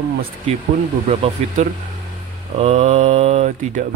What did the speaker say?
Meskipun beberapa fitur tidak.